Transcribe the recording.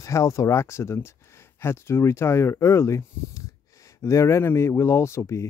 Health or accident had to retire early, their enemy will also be